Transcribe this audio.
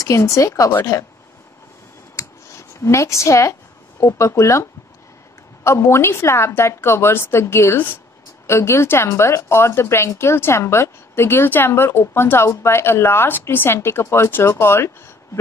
Skin से covered है। Next है operculum, a bony flap that covers the gill chamber or the branchial chamber. The gill chamber opens out by a large crescentic aperture called